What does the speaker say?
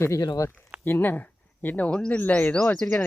தெரியல என்ன என்ன ஒன்றும் இல்லை, ஏதோ வச்சிருக்கேன்.